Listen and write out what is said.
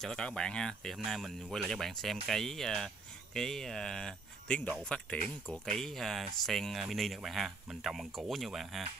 Chào tất cả các bạn ha. Thì hôm nay mình quay lại cho các bạn xem cái tiến độ phát triển của cái sen mini này các bạn ha. Mình trồng bằng củ như các bạn ha.